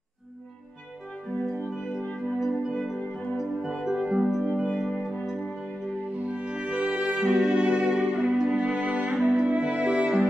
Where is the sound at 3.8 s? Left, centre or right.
Centre.